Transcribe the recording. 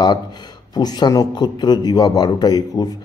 7, পুষ্যা নক্ষত্র দিবা 12টা 21।